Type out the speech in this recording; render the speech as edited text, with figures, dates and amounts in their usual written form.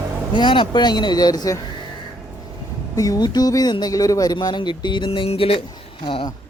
ഞാൻ അപ്പോഴാണ് ഇങ്ങനെ വിചാരിച്ചത്, യൂട്യൂബിൽ നിന്ന് എന്തെങ്കിലും ഒരു വരുമാനം കിട്ടിയിരുന്നെങ്കിൽ.